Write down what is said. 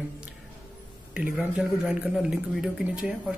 Telegram channel को join करना, link video के नीचे है। और